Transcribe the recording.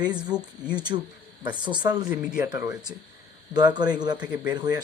Facebook, YouTube বা social যে মিডিয়াটা রয়েছে, দয়া করে এগুলা থেকে বের হয়ে।